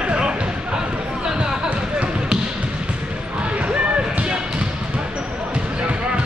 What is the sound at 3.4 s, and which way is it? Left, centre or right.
Basketball bounce, right.